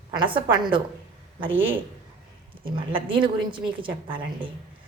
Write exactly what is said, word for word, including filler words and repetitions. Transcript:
పనస పండు మరి ఇది మళ్ళీ దీని గురించి మీకు చెప్పాలండి.